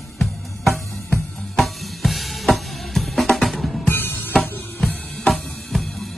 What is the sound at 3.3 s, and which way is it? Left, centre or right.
Music, centre.